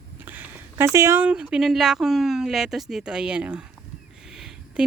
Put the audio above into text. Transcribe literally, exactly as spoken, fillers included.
Kasi yung pinunla kong lettuce dito, ayan oh.